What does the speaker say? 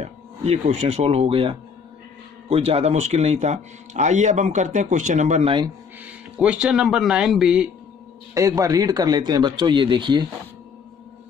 ये question solve हो गया, कोई ज़्यादा मुश्किल नहीं था। आइए अब हम करते हैं question number 9। Question number 9 भी एक बार रीड कर लेते हैं बच्चों। ये देखिए।